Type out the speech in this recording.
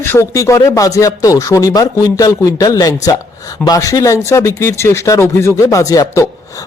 শক্তিগড়ে বাজেয়াপ্ত শনিবার quintal quintal ল্যাংচা। বাসি ল্যাংচা বিক্রির চেষ্টার অভিযোগে বাজেয়াপ্ত।